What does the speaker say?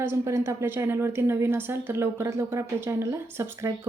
अजूनपर्यंत आपल्या चॅनलवरती नवीन असाल तर लवकरात लवकर आपल्या चॅनलला सबस्क्राईब.